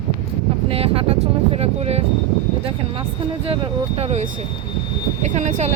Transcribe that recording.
আপনি হাঁটা চলাফেরা করে দেখেন মাঝখানে যে রোডটা রয়েছে এখানে চলে।